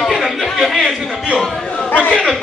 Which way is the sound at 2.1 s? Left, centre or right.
Centre.